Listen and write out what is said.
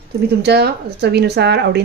तुम्ही तुमच्या चवीनुसार, आवडीनुसार.